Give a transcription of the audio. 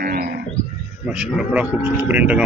ماشاءاللہ بڑا خوبصورت پرنٹ ہیگا۔